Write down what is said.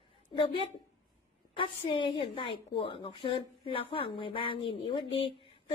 Được biết, cát xê hiện tại của Ngọc Sơn là khoảng 13.000 USD.